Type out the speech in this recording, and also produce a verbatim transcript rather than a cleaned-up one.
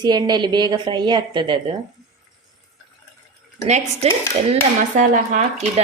ಎಣ್ಣೆಯಲ್ಲಿ ಬೇಗ ಫ್ರೈ ಆಗ್ತದೆ ಅದು. ನೆಕ್ಸ್ಟ್ ಎಲ್ಲ ಮಸಾಲ ಹಾಕಿ.